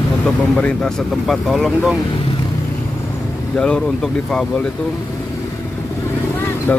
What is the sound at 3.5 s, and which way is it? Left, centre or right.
Speech, centre.